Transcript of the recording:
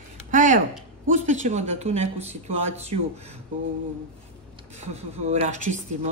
Pa evo, uspećemo da tu neku situaciju raščistimo.